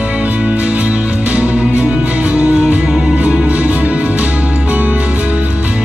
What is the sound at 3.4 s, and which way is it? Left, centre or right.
Music, right.